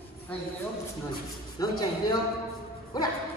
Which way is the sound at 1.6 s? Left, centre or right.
Centre.